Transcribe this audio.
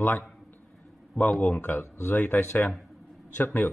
Lạnh, bao gồm cả dây tay sen, chất liệu.